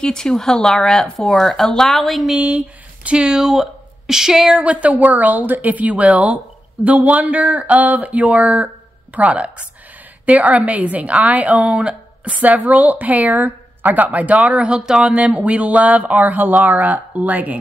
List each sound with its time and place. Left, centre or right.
0.0 s speech: centre
2.3 s speech: right
4.6 s speech: right
14.8 s speech: centre; by 17.6 s right